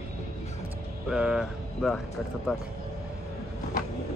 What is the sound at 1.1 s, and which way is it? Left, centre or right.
Speech, centre.